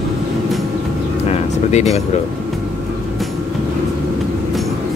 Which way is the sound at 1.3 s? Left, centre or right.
Left.